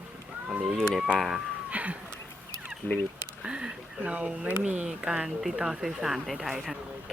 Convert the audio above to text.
ตอนนี้อยู่ในป่า ลืม เราไม่มีการติดต่อสื่อสารใดๆทั้ง